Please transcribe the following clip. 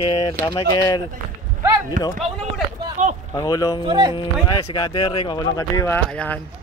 Michael, Michael. You know. Pangulong, ay, si Ka Derek, Pangulong Kadiwa, ayan.